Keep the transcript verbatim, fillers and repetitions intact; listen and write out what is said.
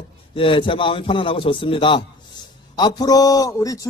예, 제 마음이 편안하고 좋습니다. 앞으로 우리 주